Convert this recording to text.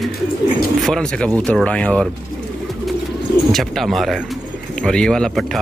फ़ौरन से कबूतर उड़ाए और झपटा मारा है। और ये वाला पट्ठा।